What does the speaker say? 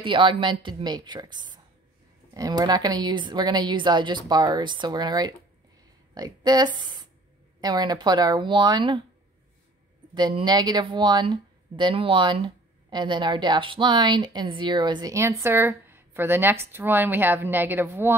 The augmented matrix. And we're not going to use, we're going to use just bars. So we're going to write like this, and we're going to put our 1, then -1, then 1, and then our dashed line, and 0 is the answer. For the next one, we have -1.